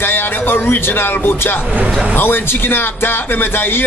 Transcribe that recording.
You are the original butcher. And when Chicken Hawk talk, dem better hear